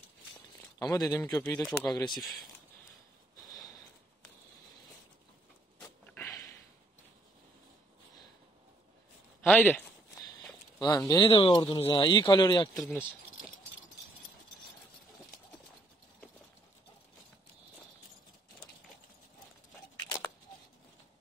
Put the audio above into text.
Ama dedemin köpeği de çok agresif. Haydi. Lan beni de yordunuz ha. İyi kalori yaktırdınız.